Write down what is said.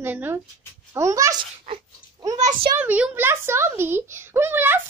¿No? Un Bash Zombie, un Blast Zombie, un Blast.